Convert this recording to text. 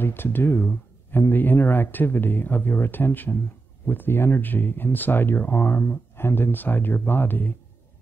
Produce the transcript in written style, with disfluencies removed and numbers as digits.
To do, and the interactivity of your attention with the energy inside your arm and inside your body.